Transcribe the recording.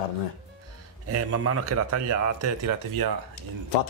Carne. E man mano che la tagliate tirate via il Fate.